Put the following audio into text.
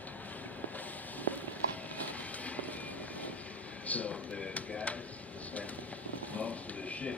So the guys spent most of the shift.